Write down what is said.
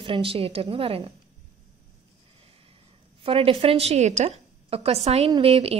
Differentiator എന്ന് പറയുന്നത്. For a differentiator, a cosine wave.